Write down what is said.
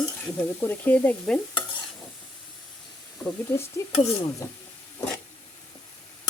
এভাবে করে খেয়ে দেখবেন, খুবই টেস্টি, খুবই মজা।